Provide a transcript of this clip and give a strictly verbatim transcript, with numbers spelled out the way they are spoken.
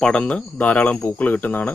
പടർന്ന് ധാരാളം പൂക്കൾ കിട്ടുന്നതാണ്.